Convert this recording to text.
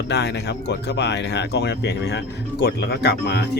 ได้นะครับ กดเข้าไปนะฮะกล้องจะเปลี่ยนใช่ไหมฮะกดแล้วก็กลับมาที่